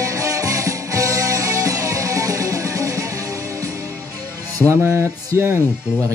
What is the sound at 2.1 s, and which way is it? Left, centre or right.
Music, right.